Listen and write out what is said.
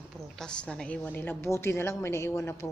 Prutas na naiwan nila. Buti na lang may naiwan na prutas.